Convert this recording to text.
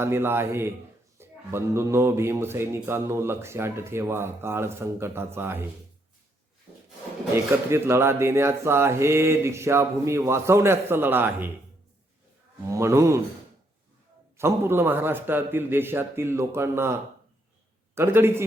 आलेला आहे. बंधूंनो, भीमसैनिकांनो, लक्षात ठेवा, काळ संकटाचा आहे. एकत्रित लढा देण्याचा आहे, दीक्षाभूमी वाचवण्याचा लढा आहे. म्हणून संपूर्ण महाराष्ट्रातील, देशातील लोकांना कळकळीची.